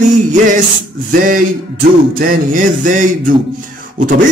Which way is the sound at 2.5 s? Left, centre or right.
Right.